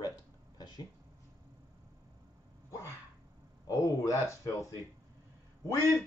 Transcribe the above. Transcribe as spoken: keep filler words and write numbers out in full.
Brett Pesce. Oh, that's filthy. We've